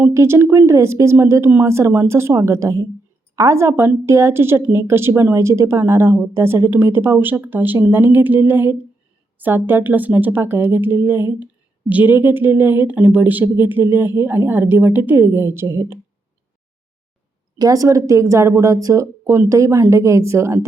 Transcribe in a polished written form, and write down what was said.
Kitchen queen रेसिपीजमध्ये तुम्हा सर्वांचं स्वागत आहे. आज आपण तिळाची चटणी कशी बनवायची ते पाहणार आहोत. त्यासाठी तुम्ही इथे पाहू शकता, शेंगदाणे घेतलेले आहेत, 7 ते 8 लसणाच्या पाकळ्या घेतलेल्या आहेत, जिरे घेतलेले आहेत आणि बडीशेप घेतलेली आहे आणि अर्धी वाटी तीळ घ्यायचे आहेत. गॅसवरती एक जाडबुडाचं कोणतंही भांडं घ्यायचं आणि.